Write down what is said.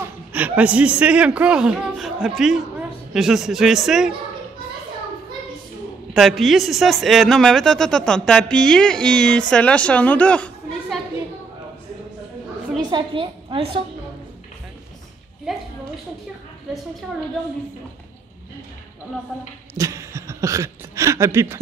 Vas-y, essaye encore. Appuie. Je essaie. T'as appuyé, c'est ça? Non, mais attends, attends, attends. T'as appuyé et ça lâche un odeur. Faut laisser appuyer. Faut laisser appuyer. Allez, sens. Là, tu vas sentir l'odeur du feu. Non, non, pas là. Arrête. Appuie pas.